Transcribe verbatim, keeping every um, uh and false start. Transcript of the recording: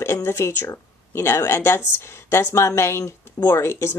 in the future, you know, and that's, that's my main worry, is